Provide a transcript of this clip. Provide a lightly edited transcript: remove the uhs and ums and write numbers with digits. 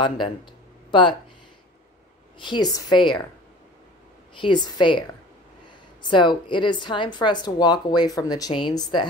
Abundant, but he is fair. He is fair. So it is time for us to walk away from the chains that